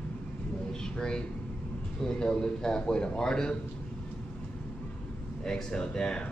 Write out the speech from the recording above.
Legs straight. Inhale, lift halfway to Ardha. Exhale down.